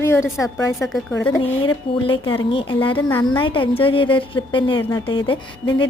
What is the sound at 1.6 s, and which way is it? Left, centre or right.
A woman's voice, centre.